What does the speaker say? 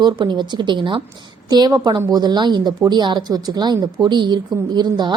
Store பண்ணி வச்சுக்கிட்டிங்கன்னா தேவைப்படும் போதெல்லாம் இந்த பொடியை அரைச்சி வச்சுக்கலாம். இந்த பொடி இருந்தால்.